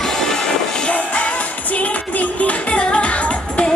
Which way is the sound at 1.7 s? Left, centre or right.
Left.